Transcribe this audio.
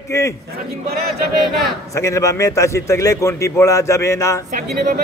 কি? সাকিনের বামে তাসদিদ থাকলে কোনটি পড়া যাবে না?